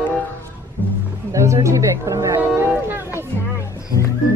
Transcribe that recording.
Those are too big. Put them back. Those are not my size.